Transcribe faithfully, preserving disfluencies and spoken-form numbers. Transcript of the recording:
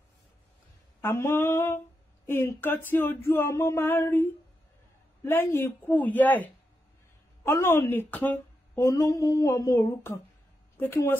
Àmọ́ nǹkan tí ojú ọmọ máa ń rí lẹ́yìn ikú ìyá ẹ̀, Ọlọ́run nìkan òun ló mú ọmọ òrukàn pé kí wọ́n.